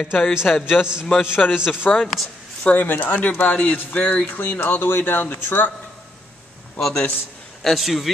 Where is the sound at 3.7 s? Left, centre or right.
Left.